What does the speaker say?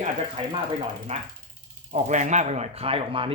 อาจจะไขมากไปหน่อยเห็นไหม ออกแรงมากไปหน่อยคลายออกมา